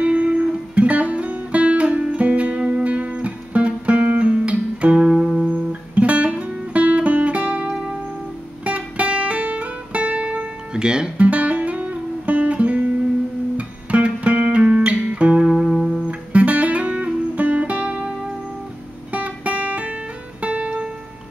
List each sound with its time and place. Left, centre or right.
0.0 s music: right
5.5 s music: right
7.7 s music: centre
8.6 s music: right
11.2 s music: right
15.5 s music: centre
16.1 s music: right
19.1 s music: right